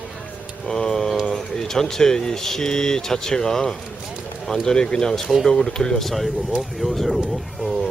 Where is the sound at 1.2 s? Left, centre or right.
Centre.